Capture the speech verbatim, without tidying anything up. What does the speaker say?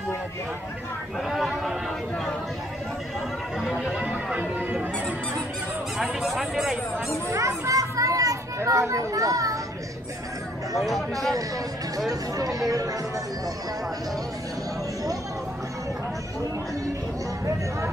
Pero ano yung ulam? Mayroon dito, mayroon dito, mayroon ano na dito.